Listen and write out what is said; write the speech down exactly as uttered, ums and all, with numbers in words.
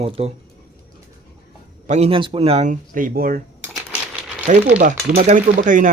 Pang-enhance po ng flavor. Kayo po ba? Gumagamit po ba kayo ng